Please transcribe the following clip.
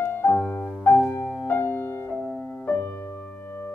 (no speech)